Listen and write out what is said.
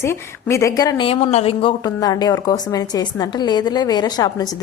మీ దగ్గర నేమ్ ఉన్న రింగ్ ఒకటి ఉందా అండి ఎవరికోసమైనా చేసిందంటే, లేదులే వేరే షాప్ నుంచి.